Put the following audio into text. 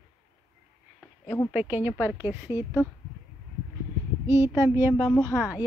Es un pequeño parquecito. Y también vamos a